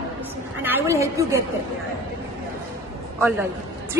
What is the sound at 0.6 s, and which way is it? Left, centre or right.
Speech, centre.